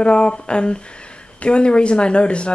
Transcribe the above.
Up, and the only reason I noticed, I